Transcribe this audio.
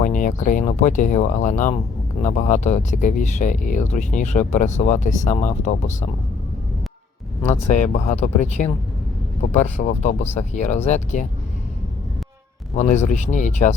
Як країну потягів, але нам набагато цікавіше і зручніше пересуватись саме автобусами. На це є багато причин. По-перше, в автобусах є розетки, вони зручні і часто.